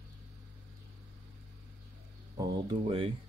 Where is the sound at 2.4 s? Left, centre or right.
Right.